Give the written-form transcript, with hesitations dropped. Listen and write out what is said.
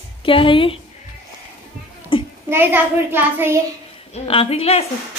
क्या है ये? गाइस आखिरी क्लास है ये। आखिरी क्लास?